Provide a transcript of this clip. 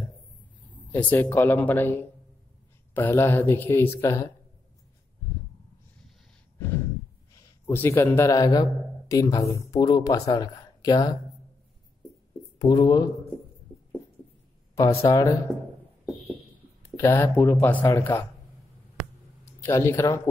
ऐसे एक कॉलम बनाइए, पहला है देखिए इसका है, उसी के अंदर आएगा तीन भाग में, पूर्व पाषाण का क्या, पूर्व पाषाण क्या है, पूर्व पाषाण का क्या लिख रहा हूँ।